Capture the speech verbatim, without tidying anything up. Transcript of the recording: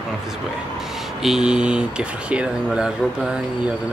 Vamos que se puede. Y qué flojera, tengo la ropa y ordenar.